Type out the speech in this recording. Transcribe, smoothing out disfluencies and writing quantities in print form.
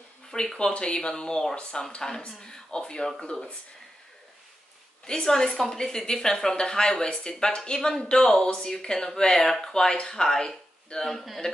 Three quarter, even more sometimes, of your glutes. This one is completely different from the high-waisted, but even those you can wear quite high. The